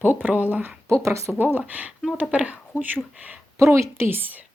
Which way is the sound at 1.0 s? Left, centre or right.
Right.